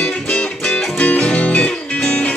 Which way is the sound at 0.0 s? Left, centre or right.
Centre.